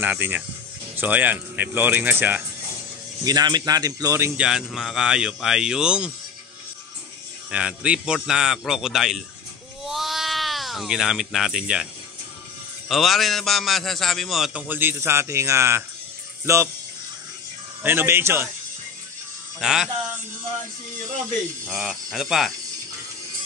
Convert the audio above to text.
Natin yan. So ayan, may flooring na siya. Ginamit natin flooring dyan, mga kahayop, ay yung ayan, 3/4 na crocodile. Wow! Ang ginamit natin dyan. O, Warren, ano ba masasabi mo tungkol dito sa ating loft renovation? Ha? Magandang si Robin. Ano pa?